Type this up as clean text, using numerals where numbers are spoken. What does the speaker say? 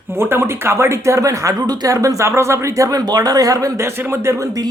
মোটামুটি কাবাডিতে হারবেন, হাডুডুতে হারবেন, জাবরা জাবরিতে হারবেন, বর্ডারে হারবেন, দেশের মধ্যে হারবেন, দিল্লি।